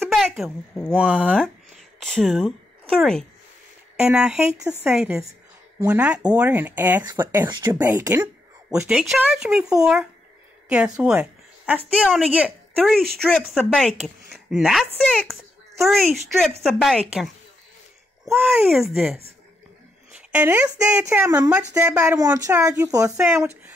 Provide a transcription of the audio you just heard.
Of bacon. 1, 2, 3. And I hate to say this, when I order and ask for extra bacon, which they charge me for, guess what? I still only get 3 strips of bacon. Not 6, 3 strips of bacon. Why is this? And this day and time, as much as everybody want to charge you for a sandwich,